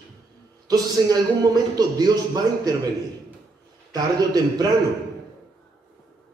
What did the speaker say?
Entonces en algún momento Dios va a intervenir, tarde o temprano.